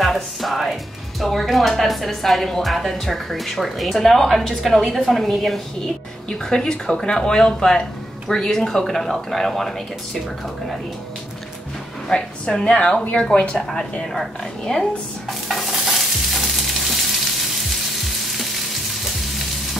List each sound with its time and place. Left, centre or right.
0.0 s music: centre
1.2 s speech: centre
6.2 s speech: centre
12.1 s speech: centre
15.7 s stir: centre